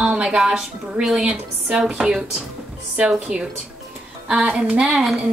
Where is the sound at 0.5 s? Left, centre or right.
Centre.